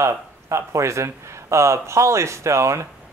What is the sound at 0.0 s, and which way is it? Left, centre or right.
A man's voice, right.